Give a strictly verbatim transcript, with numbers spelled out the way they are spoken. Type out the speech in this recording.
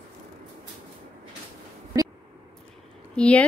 S.